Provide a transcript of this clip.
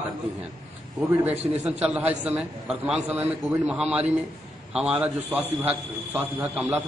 करती हैं। Covid vaccination चल रहा है इस समय। वर्तमान समय में कोविड महामारी में हमारा जो स्वास्थ्य विभाग का अमला था।